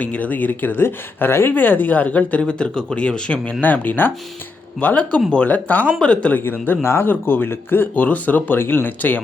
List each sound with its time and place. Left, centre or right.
0.0 s speech: left
3.6 s speech: left
6.3 s speech: left